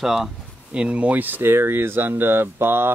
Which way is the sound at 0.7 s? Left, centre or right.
Right.